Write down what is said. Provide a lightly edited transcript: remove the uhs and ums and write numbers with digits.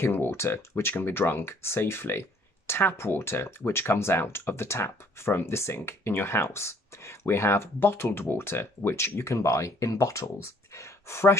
Water, which can be drunk safely. Tap water, which comes out of the tap from the sink in your house. We have bottled water, which you can buy in bottles. Fresh